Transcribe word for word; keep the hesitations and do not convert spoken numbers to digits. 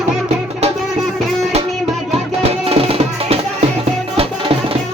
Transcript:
ہے تینوں بڑا پیار نی میں جاجنے۔